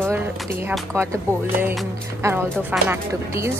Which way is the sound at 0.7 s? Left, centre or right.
Centre.